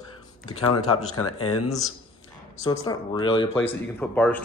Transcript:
The countertop just kind of ends. So it's not really a place that you can put bar